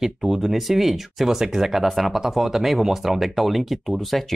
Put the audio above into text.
tudo nesse vídeo. Se você quiser cadastrar na plataforma também, vou mostrar onde é que tá o link, tudo certinho.